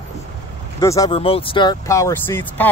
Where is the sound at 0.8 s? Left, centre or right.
Centre.